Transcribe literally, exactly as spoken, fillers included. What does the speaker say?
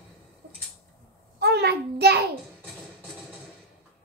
Oh my day!